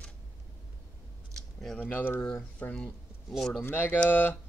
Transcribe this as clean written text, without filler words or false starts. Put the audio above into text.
We have another Friendlord Omega.